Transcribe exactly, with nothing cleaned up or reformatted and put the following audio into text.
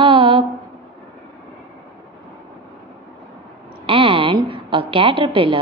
Up. And a caterpillar.